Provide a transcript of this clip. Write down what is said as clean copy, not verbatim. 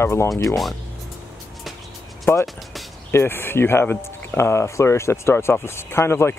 However long you want. But if you have a flourish that starts off with kind of like